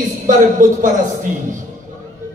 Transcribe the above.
است بر بت پرستی.